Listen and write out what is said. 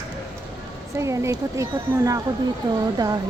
So yan, ikot-ikot muna ako dito dahil